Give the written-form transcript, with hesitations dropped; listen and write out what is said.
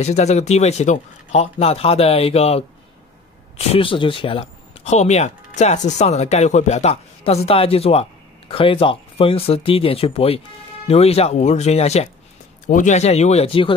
也是在这个低位启动。好，那它的一个趋势就起来了，后面再次上涨的概率会比较大。但是大家记住啊，可以找分时低点去博弈，留意一下5日均线，5日均线如果有机会。